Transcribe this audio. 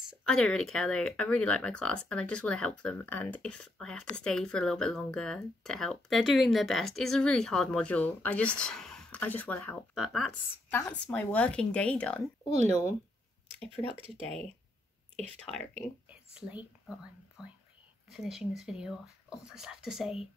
I don't really care though. I really like my class and I just want to help them, and if I have to stay for a little bit longer to help, they're doing their best. It's a really hard module. I just want to help. But that's my working day done. All in all, a productive day, if tiring. It's late, but I'm finally finishing this video off. All that's left to say